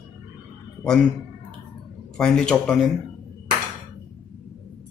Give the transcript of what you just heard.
1 finely chopped onion.